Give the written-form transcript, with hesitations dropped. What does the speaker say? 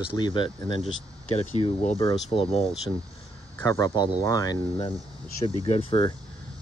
Just leave it and then just get a few wheelbarrows full of mulch and cover up all the line, and then it should be good for